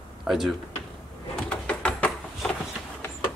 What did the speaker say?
I do.